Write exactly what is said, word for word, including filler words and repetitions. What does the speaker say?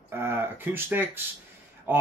uh, Acoustics.